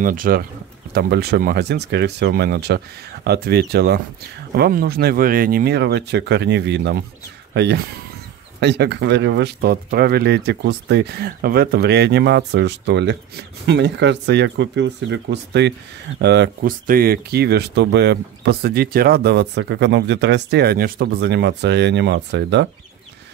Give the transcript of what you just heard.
Менеджер, там большой магазин, скорее всего, менеджер ответила: вам нужно его реанимировать корневином. А я говорю: вы что, отправили эти кусты в реанимацию, что ли? Мне кажется, я купил себе кусты киви, чтобы посадить и радоваться, как оно будет расти, а не чтобы заниматься реанимацией, да?